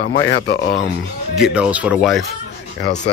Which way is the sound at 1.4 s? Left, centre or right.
Centre.